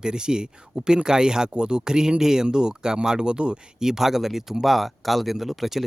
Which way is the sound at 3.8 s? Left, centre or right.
Centre.